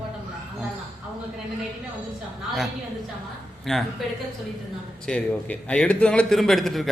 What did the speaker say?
அந்த அண்ணா அவங்களுக்கு ரெண்டு நைட்டுமே வந்துருச்சாமா, நாலு நைட்டி வந்துருச்சாமா. இப்ப எடுக்கிறேன்னு சொல்லிட்டு இருந்தாங்க. சரி, ஓகே. எடுத்தவங்களே திரும்ப எடுத்துட்டு இருக்காங்க.